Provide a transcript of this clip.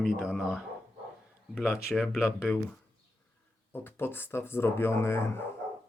Na blacie. Blat był od podstaw zrobiony.